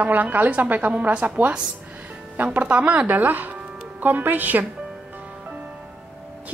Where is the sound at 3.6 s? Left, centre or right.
Centre.